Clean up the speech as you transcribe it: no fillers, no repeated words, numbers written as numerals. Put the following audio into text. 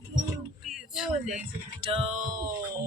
পেছনেরটাও।